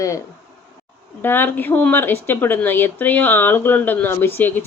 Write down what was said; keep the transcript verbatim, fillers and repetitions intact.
Dark humour ഇഷ്ടപ്പെടുന്ന എത്രയോ ആളുകളുണ്ടെന്നും അഭിഷേക്.